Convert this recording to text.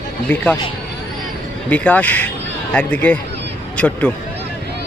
বিকাশ, বিকাশ একদিকে ছোট্টু।